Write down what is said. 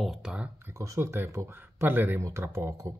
Nota nel corso del tempo parleremo tra poco.